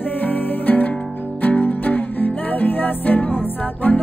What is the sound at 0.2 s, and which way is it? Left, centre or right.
Music, left.